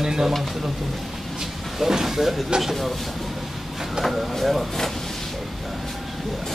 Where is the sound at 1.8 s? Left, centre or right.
Centre.